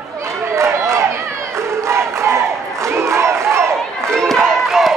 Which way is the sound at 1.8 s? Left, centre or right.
Right.